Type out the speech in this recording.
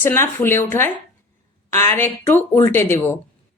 না ফুলে ওঠায়, আর একটু উল্টে দেব।